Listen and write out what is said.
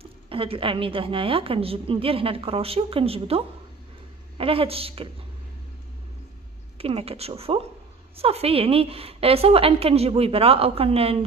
هاد الأعمدة هنايا كنجب ندير هنا الكروشي وكنجبدو على هاد الشكل كما كتشوفوا. صافي، يعني سواء كنجيبو ابره أو.